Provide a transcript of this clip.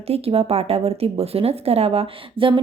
किंवा पाटावरती बसूनच करावा. जमिनी.